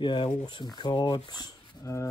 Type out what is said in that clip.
Yeah, awesome cards.